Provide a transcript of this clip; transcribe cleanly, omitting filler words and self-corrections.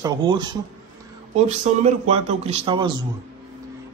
Roxo. Opção número 4 é o cristal azul.